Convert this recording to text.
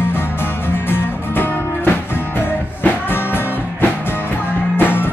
(no speech)